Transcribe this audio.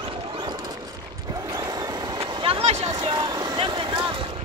Yaklaş az ya. Nerede ne abi?